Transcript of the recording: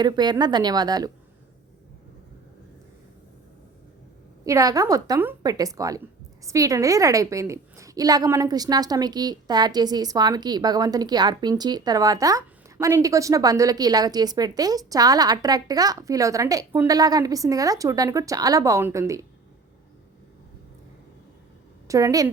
పేరు పేరున ధన్యవాదాలు. ఇలాగా మొత్తం పెట్టేసుకోవాలి. స్వీట్ అనేది రెడీ అయిపోయింది. ఇలాగ మనం కృష్ణాష్టమికి తయారు చేసి స్వామికి భగవంతునికి అర్పించి తర్వాత మన ఇంటికి వచ్చిన బంధువులకి ఇలాగ చేసి పెడితే చాలా అట్రాక్ట్గా ఫీల్ అవుతారు. అంటే కుండలాగా అనిపిస్తుంది కదా, చూడడానికి కూడా చాలా బాగుంటుంది. చూడండి.